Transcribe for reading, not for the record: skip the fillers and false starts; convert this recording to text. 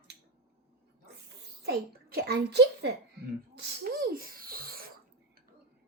세이프. 아니, 키스. 키스.